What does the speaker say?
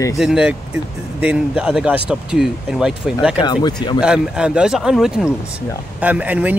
Then the other guy stop too and wait for him. That kind of thing. I'm with you. Those are unwritten rules. Yeah. And when